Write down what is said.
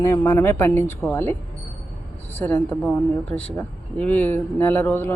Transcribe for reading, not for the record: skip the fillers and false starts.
మనమే పండించుకోవాలి. చూసారు ఎంత బాగున్నాయో ఫ్రెష్గా. ఇవి నెల రోజులు.